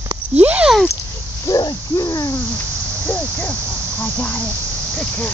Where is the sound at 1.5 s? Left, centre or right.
Left.